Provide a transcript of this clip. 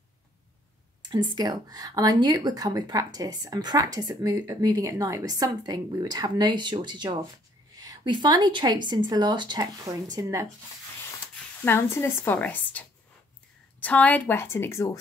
And skill, and I knew it would come with practice, and practice at moving at night was something we would have no shortage of. We finally traipsed into the last checkpoint in the mountainous forest, tired, wet and exhausted.